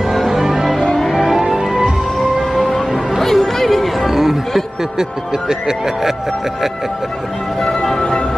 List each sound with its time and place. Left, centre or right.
0.3 s music: centre
2.1 s music: centre
4.1 s music: centre
5.5 s speech: right